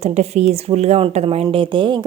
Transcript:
అంటే పీస్ఫుల్గా ఉంటుంది మైండ్ అయితే. ఇంకా.